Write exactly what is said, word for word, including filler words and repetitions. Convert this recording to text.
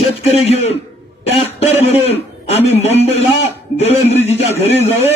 शेतकरी घेऊन, ट्रॅक्टर भरून आम्ही मुंबईला देवेंद्रजीच्या घरी जाऊ.